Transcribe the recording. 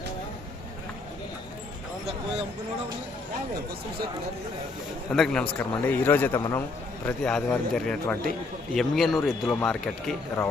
అందరికీ నమస్కారం అండి. ఈరోజైతే మనం ప్రతి ఆదివారం జరిగినటువంటి ఎమ్మిగనూరు ఎద్దుల మార్కెట్కి రావడం.